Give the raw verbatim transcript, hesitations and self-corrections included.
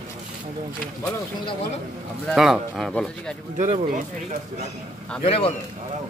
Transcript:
দাঁড়াও, হ্যাঁ বলো, জোরে বলুন, জোরে বলো।